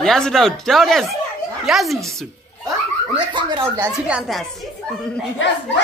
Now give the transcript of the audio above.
ያዝ ዳውድ፣ ዳውድ ያዝ፣ ያዝ እንጂ እሱን። እኔ ካሜራውን ላያዝ፣ ሂድ አንተ ያዝ።